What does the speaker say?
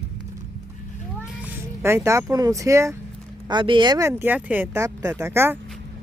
અહીં તાપણું છે. આ બે આવ્યા ને ત્યારથી અહીં તાપતા હતા કા.